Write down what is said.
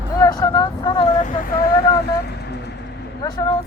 Ve yaşanan son olarak kazaya rağmen yaşanan.